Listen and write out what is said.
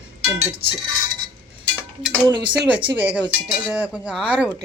வெந்துருச்சு. 3 விசில் வச்சு வேக வச்சுட்டேன். இதை கொஞ்சம் ஆற விட்டு.